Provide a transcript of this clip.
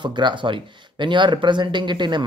a graph, sorry, when you are representing it in a